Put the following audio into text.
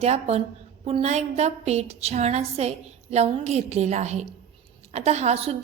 आपण पुन्हा एकदा पीठ छान असे लावून घेतलेलं आहे. आता हा सुद्धा.